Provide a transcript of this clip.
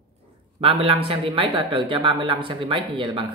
35 cm ta trừ cho 35 cm như vậy là bằng.